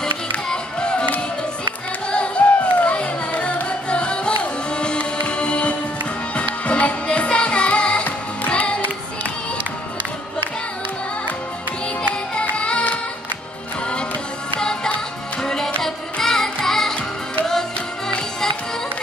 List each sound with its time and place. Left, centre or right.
0.0 s music: left
12.4 s music: left
14.6 s music: centre